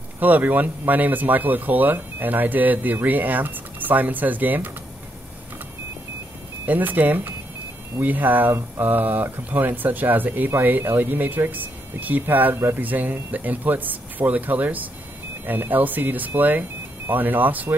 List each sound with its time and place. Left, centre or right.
0.2 s speech: right
6.6 s speech: right
12.5 s speech: right
12.8 s speech: right